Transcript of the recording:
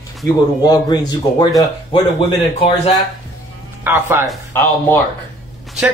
You go to Walgreens, you go where the women in cars at? Aisle 5. I'll mark. Check.